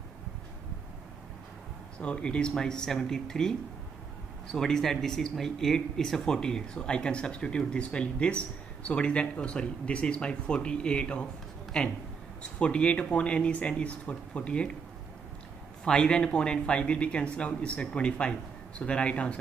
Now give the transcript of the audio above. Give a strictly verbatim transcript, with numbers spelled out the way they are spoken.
So it is my seventy-three. So what is that? This is my eight, is a forty-eight. So I can substitute this value this. So what is that? Oh, sorry, this is my forty-eight of n. So forty-eight upon n is n is forty-eight. five n upon n, five will be cancelled out, is a twenty-five. So the right answer.